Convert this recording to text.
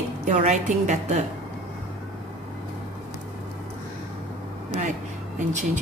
Your writing better. Right, and change.